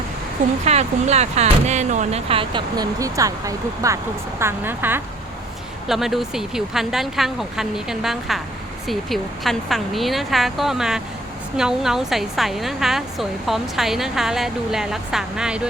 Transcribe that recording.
คุ้มค่าคุ้มราคาแน่นอนนะคะ กับเงินที่จ่ายไปทุกบาททุกสตางค์นะคะ เรามาดูสีผิวพรรณด้านข้างของคันนี้กันบ้างค่ะ สีผิวพรรณฝั่งนี้นะคะ ก็มา เงาเงาใสๆนะคะ สวยพร้อมใช้นะคะ และดูแลรักษาง่ายด้วย